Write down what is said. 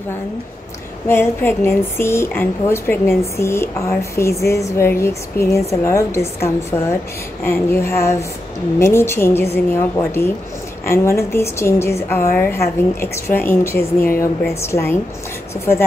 Well, pregnancy and post-pregnancy are phases where you experience a lot of discomfort and you have many changes in your body, and one of these changes are having extra inches near your breast line. So for that